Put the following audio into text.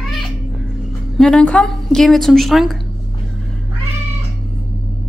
Ja, dann komm, gehen wir zum Schrank.